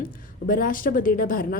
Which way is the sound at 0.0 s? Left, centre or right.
Left.